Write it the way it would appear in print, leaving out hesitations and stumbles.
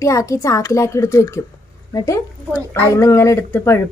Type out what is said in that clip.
ആക്കി ചാക്കിലാക്കി എടുത്ത് വെക്കും. എന്നിട്ട് അതിന്ന് ഇങ്ങനെ എടുത്ത്.